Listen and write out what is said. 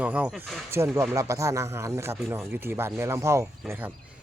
น้องเฮาเชิญร่วมรับประทานอาหารนะครับ พี่น้องอยู่ที่บ้านแม่ลำเภานะครับ